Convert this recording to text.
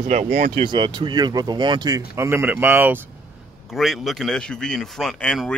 So that warranty is 2 years worth of warranty, unlimited miles. Great looking SUV in the front and rear.